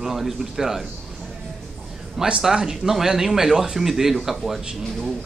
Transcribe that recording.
Jornalismo literário. Mais tarde, não é nem o melhor filme dele, o Capote. O